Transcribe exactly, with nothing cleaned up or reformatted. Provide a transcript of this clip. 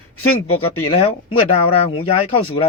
ซึ่งปกติแล้วเมื่อดาวราหูย้ายเข้าสู่รา